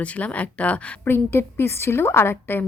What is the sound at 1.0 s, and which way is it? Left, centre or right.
A woman's voice, left.